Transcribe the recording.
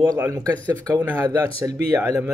وضع المكثف كونها ذات سلبية على.